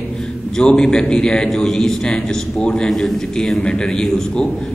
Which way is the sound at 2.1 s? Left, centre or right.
Left.